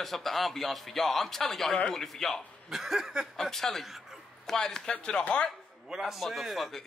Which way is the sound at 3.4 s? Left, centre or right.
Centre.